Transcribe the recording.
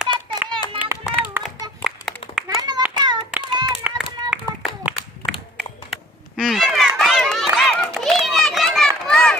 నాకు నవ్వు వస్తే, నన్ను కొట్ట వస్తుంది, నాకు నవ్వు వస్తుంది.